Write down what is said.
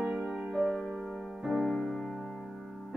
(no speech)